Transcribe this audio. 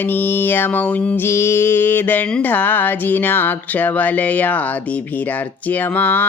നീയമൗഞ്ചീ ദണ്ഡാജിനാക്ഷവലയാദിഭിരർച്യമാ.